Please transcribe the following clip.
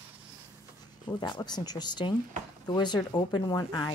Oh, that looks interesting. The wizard opened one eye.